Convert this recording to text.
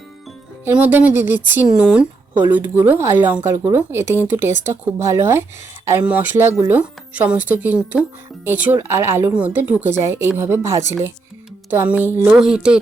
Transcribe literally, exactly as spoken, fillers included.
এর মধ্যে আমি দিয়ে দিচ্ছি নুন, হলুদ গুঁড়ো আর লঙ্কার গুঁড়ো। এতে কিন্তু টেস্টটা খুব ভালো হয় আর মশলাগুলো সমস্ত কিন্তু এঁচোড় আর আলুর মধ্যে ঢুকে যায় এইভাবে ভাজলে। তো আমি লো হিটে।